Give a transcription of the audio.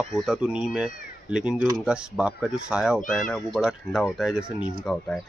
होता तो नीम है, लेकिन जो उनका बाप का जो साया होता है ना वो बड़ा ठंडा होता है, जैसे नीम का होता है।